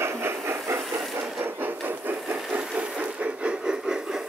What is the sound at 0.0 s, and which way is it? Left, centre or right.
Hiss, right.